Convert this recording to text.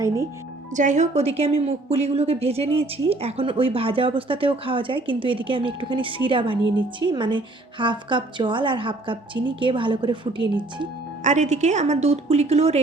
হয়নি। যাই হোক, ওদিকে আমি মুগ পুলিগুলোকে ভেজে নিয়েছি। এখন ওই ভাজা অবস্থাতেও খাওয়া যায়, কিন্তু এদিকে আমি একটুখানি শিরা বানিয়ে নিচ্ছি, মানে হাফ কাপ জল আর হাফ কাপ চিনিকে ভালো করে ফুটিয়ে নিচ্ছি। আর এদিকে আমার দুধ পুলিগুলো।